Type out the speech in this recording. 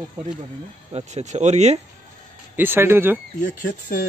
ऊपर ही बनेंगे। अच्छा अच्छा। और ये इस साइड में जो ये खेत से।